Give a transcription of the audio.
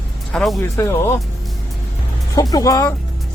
잘하고 계세요. 속도가.